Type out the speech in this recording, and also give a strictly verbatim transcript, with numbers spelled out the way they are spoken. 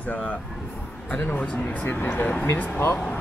Uh, I don't know what you mix it with the minced pork.